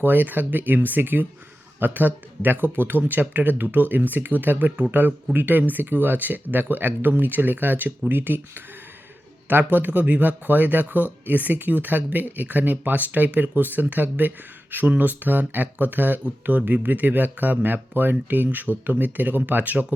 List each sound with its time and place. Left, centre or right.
0.0 s speech: right